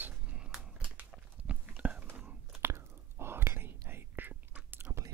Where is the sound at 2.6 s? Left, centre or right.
Right.